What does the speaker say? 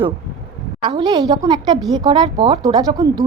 তাহলে এইরকম একটা বিয়ে করার পর তোরা যখন